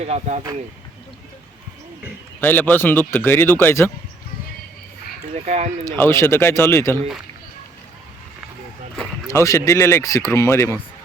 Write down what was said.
आता नाही. पहिल्यापासून दुखतं, घरी दुखायचं. तुझं काय आणलेलं? औषधं काय चालू आहे त्याला? औषध दिलेलं आहे सिकरूममध्ये मग.